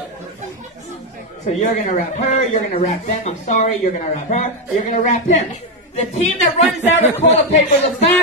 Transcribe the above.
So you're going to wrap her, you're going to wrap them, I'm sorry, you're going to wrap her, you're going to wrap him. The team that runs out of toilet paper the fastest.